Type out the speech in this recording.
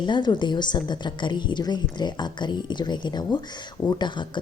ಎಲ್ಲಾದರೂ ದೇವಸ್ಥಾನದ ಹತ್ರ ಕರಿ ಇರುವೆ ಇದ್ದರೆ ಆ ಕರಿ ಇರುವೆಗೆ ನಾವು ಊಟ.